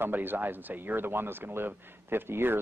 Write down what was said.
Somebody's eyes and say, you're the one that's going to live 50 years.